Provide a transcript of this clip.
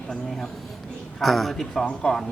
ตอนนี้ครับ คลายเบอร์12ก่อน